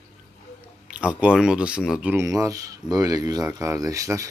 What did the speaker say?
Akvaryum odasında durumlar böyle güzel kardeşler.